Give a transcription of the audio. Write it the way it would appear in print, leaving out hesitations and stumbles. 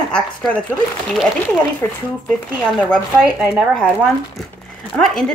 Extra that's really cute. I think they had these for $2.50 on their website, and I never had one. I'm not into